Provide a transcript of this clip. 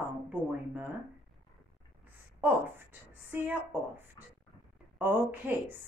Bäume oft, sehr oft. Okay.